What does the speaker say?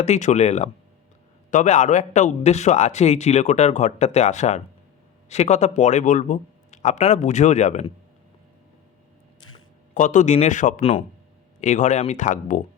চলে এলাম। তবে আরও একটা উদ্দেশ্য আছে এই চিলেকোঠার ঘরটাতে আসার, সে কথা পরে বলবো, আপনারা বুঝেও যাবেন। কত দিনের স্বপ্ন এ ঘরে আমি থাকবো।